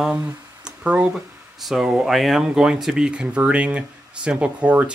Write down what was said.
probe. So I am going to be converting SimpleCore